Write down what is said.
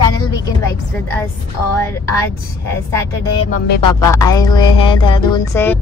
Channel weekend vibes with us. और आज है Saturday, mummy papa आए हुए हैं देहरादून से।